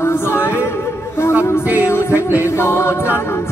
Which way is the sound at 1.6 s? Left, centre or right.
Right.